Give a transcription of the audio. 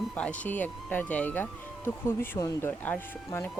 পাশেই একটা জায়গা, তো খুবই সুন্দর। আর মানে।